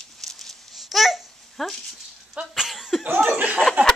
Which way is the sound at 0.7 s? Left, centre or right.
Centre.